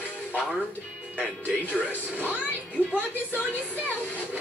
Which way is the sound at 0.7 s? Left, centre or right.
Right.